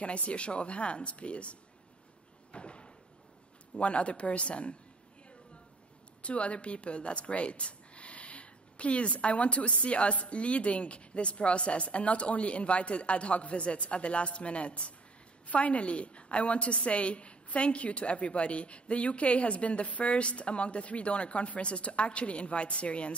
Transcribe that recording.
Can I see a show of hands, please? One other person. Two other people, that's great. Please, I want to see us leading this process and not only invited ad hoc visits at the last minute. Finally, I want to say thank you to everybody. The UK has been the first among the three donor conferences to actually invite Syrians.